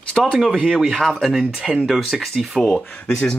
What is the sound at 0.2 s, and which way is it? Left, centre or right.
Speech, centre.